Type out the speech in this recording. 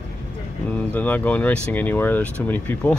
They're not going racing anywhere, there's too many people.